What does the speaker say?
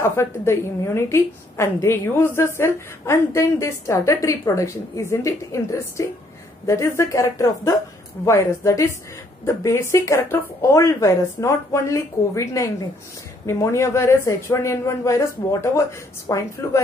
Affect the immunity and they use the cell and then they started reproduction. Isn't it interesting? That is the character of the virus. That is the basic character of all virus, not only COVID-19. Pneumonia virus, H1N1 virus, whatever, swine flu virus.